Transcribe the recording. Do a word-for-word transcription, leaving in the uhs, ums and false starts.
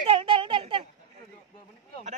Tel, tel, tel, tel. Ada.